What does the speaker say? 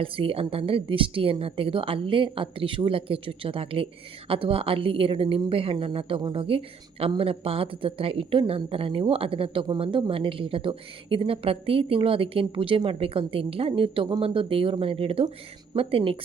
ಅಂತಂದರೆ ದಿಷ್ಟಿಯನ್ನು ತೆಗೆದು ಅಲ್ಲೇ ಆ ತ್ರಿಶೂಲಕ್ಕೆ ಚುಚ್ಚೋದಾಗಲಿ, ಅಥವಾ ಅಲ್ಲಿ 2 ನಿಂಬೆ ಹಣ್ಣನ್ನು ತೊಗೊಂಡೋಗಿ ಅಮ್ಮನ ಪಾದದ ಹತ್ರ ಇಟ್ಟು ನಂತರ ನೀವು ಅದನ್ನು ತೊಗೊಂಬಂದು ಮನೇಲಿ ಇಡೋದು. ಇದನ್ನು ಪ್ರತಿ ತಿಂಗಳು ಅದಕ್ಕೇನು ಪೂಜೆ ಮಾಡಬೇಕು ಅಂತೇನಿಲ್ಲ, ನೀವು ತೊಗೊಂಬಂದು ದೇವ್ರ ಮನೇಲಿ ಇಡೋದು. ಮತ್ತು ನೆಕ್ಸ್ಟ್.